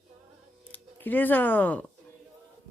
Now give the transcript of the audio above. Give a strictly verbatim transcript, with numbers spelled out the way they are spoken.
그래서.